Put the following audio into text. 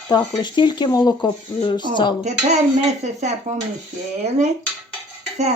Так, лише тільки молоко О, стало. тепер ми це все помісили. Все.